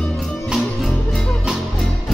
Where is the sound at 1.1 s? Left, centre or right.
Centre.